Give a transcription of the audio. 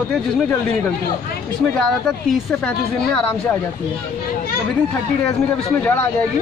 होते हैं जिसमें जल्दी निकलती है, इसमें ज़्यादातर 30 से 35 दिन में आराम से आ जाती है। तो with in 30 days में जब इसमें जड़ आ जाएगी।